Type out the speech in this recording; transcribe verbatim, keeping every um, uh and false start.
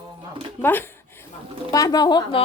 บ้า บ้านบ่หกบ่.